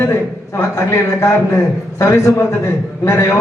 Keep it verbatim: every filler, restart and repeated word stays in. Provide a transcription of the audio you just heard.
ಅಗ್ಲಿನ ಕಾರ್ನ ಸರ್ವಿಸ್ ಮಾಡ್ತದೆ. ಮೇರೆ.